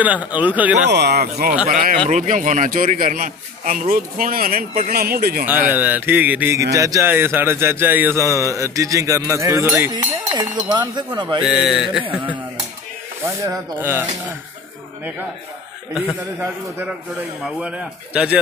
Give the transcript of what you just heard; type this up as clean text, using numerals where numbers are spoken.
ना, अमरूद खा के ना। ओ, पराए अमरूद क्यों खोना? चोरी करना। अमरूद खोने होने न, पटना मुंढे जो होना। अरे, ठीक है, ठीक है। चाचा, ये साढ़ा चाचा, ये असां टीचिंग करना थोड़ी थोड़ी। ठीक है, एक दुकान से कोना भाई, ते देखा, ये तेरे साथ को तेरा थोड़ा माऊ वाले। चाचा।